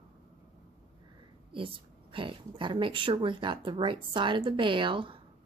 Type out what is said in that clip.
is, okay, we've got to make sure we've got the right side of the bail.